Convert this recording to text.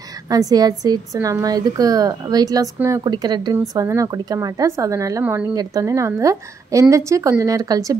Chia seeds, நம்ம இதுக்கு wait லாஸ்க்குன்னு குடிக்கிற ட்ரிங்க்ஸ் வந்து நான் குடிக்க மாட்டேன். ஸோ அதனால் மார்னிங் எடுத்தோடனே நான் வந்து எந்திரிச்சு கொஞ்சம் நேரம் கழித்து.